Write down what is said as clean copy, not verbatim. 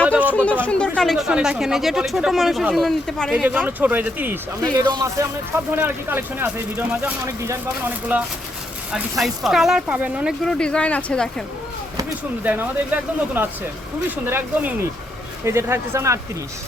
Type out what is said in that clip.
এত সুন্দর সুন্দর কালেকশন দেখেন, এই যে এটা ছোট মানুষের জন্য নিতে পারেন। এই যেগুলো আমরা ছোট, এই যে 30, আমরা এরকম আছে, আমরা সব ধরনের আর কি কালেকশনে আছে। এই ভিডিওর মাঝে আপনি অনেক ডিজাইন পাবেন, অনেকগুলা আর কি সাইজ পাবেন, কালার পাবেন, অনেকগুলো ডিজাইন আছে দেখেন। খুবই সুন্দর দেখেন, আমাদের এগুলো একদম নতুন আসছে, খুবই সুন্দর, একদম ইউনিক। এই যেটা থাকতেছে আপনার 38।